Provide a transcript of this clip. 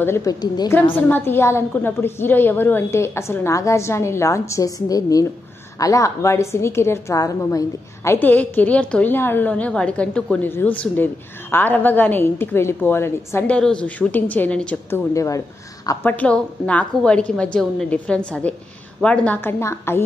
మొదలుపెట్టిందే. Vikram cinema తీయాలనుకున్నప్పుడు hero ఎవరు అంటే అసలు నాగార్జునని లాంచ్ చేసిందే నేను. అలా వాడి సినీ కెరియర్ ప్రారంభమైంది. అయితే కెరియర్ తొలినాళ్లలోనే వాడికంటూ కొన్ని రూల్స్ ఉండేవి. ఆరవ్వగానే ఇంటికి వెళ్ళిపోవాలని, సండే రోజు షూటింగ్ చేయనని చెప్తూ ఉండేవాడు. అప్పట్లో నాకు వాడికి మధ్య ఉన్న డిఫరెన్స్ అదే. వాడు నాకన్నా